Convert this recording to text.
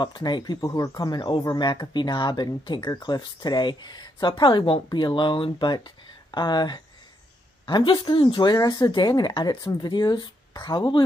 Up tonight, people who are coming over McAfee Knob and Tinker Cliffs today. So I probably won't be alone, but I'm just going to enjoy the rest of the day. I'm going to edit some videos, probably.